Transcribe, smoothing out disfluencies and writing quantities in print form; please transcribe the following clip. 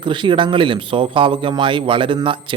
കൃഷിയിടങ്ങളിലും സ്വാഭാവികമായി വളരുന്ന.